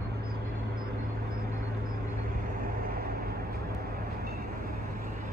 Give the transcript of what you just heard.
(no speech)